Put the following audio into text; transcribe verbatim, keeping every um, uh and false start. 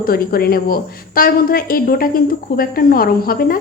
তৈরি করে নেব। তবে বন্ধুরা, এই ডোটা কিন্তু খুব একটা নরম হবে না।